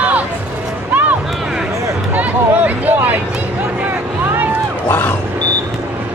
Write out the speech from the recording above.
Oh, nice. Wow.